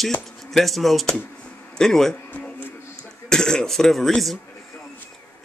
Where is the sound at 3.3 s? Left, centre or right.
Centre.